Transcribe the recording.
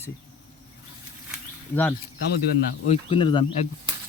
যান, কামড় দিবেন না, ওই কোনের যান এক।